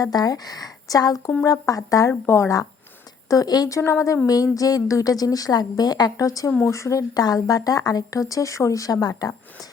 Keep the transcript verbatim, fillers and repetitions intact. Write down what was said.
মজাদার চাল কুমড়া পাতার বড়া। তো এই জন্য আমাদের মেইন যে দুইটা জিনিস লাগবে, একটা হচ্ছে মসুরের ডাল বাটা, আরেকটা হচ্ছে সরিষা বাটা।